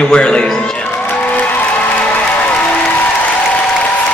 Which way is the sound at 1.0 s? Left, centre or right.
Left.